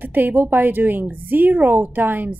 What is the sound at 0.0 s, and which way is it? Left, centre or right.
Speech, right.